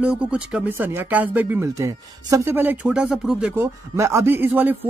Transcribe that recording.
लोगों को कुछ कमीशन या कैशबैक भी मिलते हैं। सबसे पहले एक छोटा सा प्रूफ देखो, मैं अभी इस वाले।